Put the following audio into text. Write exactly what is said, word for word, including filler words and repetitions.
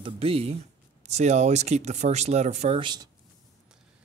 The B, see, I always keep the first letter first.